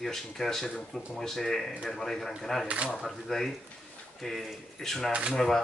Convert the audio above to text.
Idiosincrasia de un club como ese el Herbalife Gran Canaria, ¿no? A partir de ahí es una nueva